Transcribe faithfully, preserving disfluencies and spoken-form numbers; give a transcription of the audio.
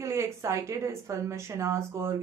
के लिए एक्साइटेड है। इस फिल्म में शहनाज कौर।